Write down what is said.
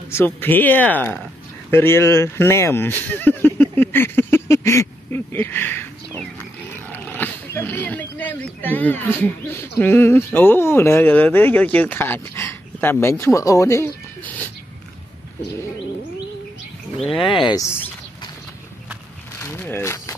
Sophia real name. Nickname Rita. អូនៅទៅយកជើងខាងតែមិនមែនឈ្មោះអូនទេ។ Yes.